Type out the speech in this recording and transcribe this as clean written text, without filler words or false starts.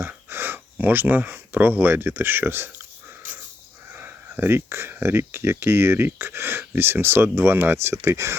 Можна прогледіти щось. Рік, який рік? 812.